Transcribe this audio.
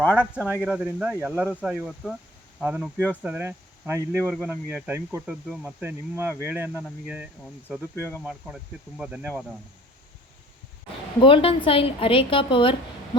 Product ಚೆನ್ನಾಗಿರೋದ್ರಿಂದ ಎಲ್ಲರೂ ಸಹ ಇವತ್ತು ಅದನ್ನು ಉಪಯೋಗಿಸ್ತಾ ಇದ್ದಾರೆ. ಅಣ್ಣ, ಇಲ್ಲಿವರೆಗೂ ನಮಗೆ ಟೈಮ್ ಕೊಟ್ಟದ್ದು ಮತ್ತು ನಿಮ್ಮ ವೇಳೆಯನ್ನು ನಮಗೆ ಒಂದು ಸದುಪಯೋಗ ಮಾಡ್ಕೊಳ್ಳೋದಕ್ಕೆ ತುಂಬ ಧನ್ಯವಾದಗಳು. Golden soil areca power.